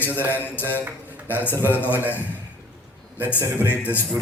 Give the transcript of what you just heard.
And Lal sir പറയുന്ന പോലെ, let's celebrate this.